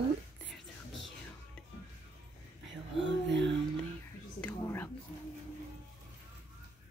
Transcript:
They're so cute. I love them. They are adorable.